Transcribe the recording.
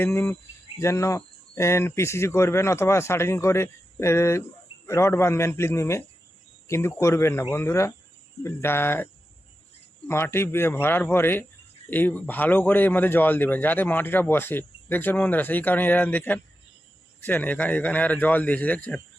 জন্য পিসিসি করবেন অথবা শাটারিং করে রড বাঁধবেন প্লিন্থ বিমে, কিন্তু করবেন না বন্ধুরা। মাটি ভরার পরে এই ভালো করে এর মধ্যে জল দেবেন যাতে মাটিটা বসে। দেখছেন বন্ধুরা, সেই কারণে এরা দেখেন, দেখছেন এখানে আর জল দিয়েছে, দেখছেন।